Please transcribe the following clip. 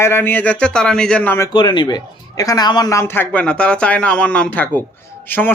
নিয়ে যাচ্ছে তারা নিজের নামে করে নিবে, এখানে আমার নাম থাকবে না, তারা চায় না আমার নাম থাকুক। সমস্যা।